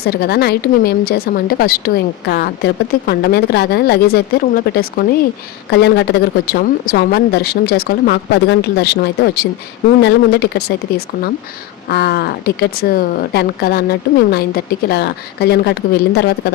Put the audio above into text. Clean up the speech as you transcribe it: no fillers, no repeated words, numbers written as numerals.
సరే కదా, నైట్ మేము ఏం చేసామంటే ఫస్ట్ ఇంకా తిరుపతి కొండ మీదకి రాగానే లగేజ్ అయితే రూమ్లో పెట్టేసుకొని కళ్యాణ్ ఘట్ట దగ్గరకు వచ్చాం. స్వామివారిని దర్శనం చేసుకోవాలి. మాకు 10 గంటల దర్శనం అయితే వచ్చింది. 3 నెలల ముందే టికెట్స్ అయితే తీసుకున్నాం. ఆ టికెట్స్ 10 కదా అన్నట్టు మేము 9:30కి ఇలా కళ్యాణ్ ఘట్టకు వెళ్ళిన తర్వాత కదా.